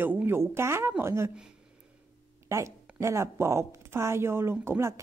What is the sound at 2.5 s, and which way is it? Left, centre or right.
Speech, right.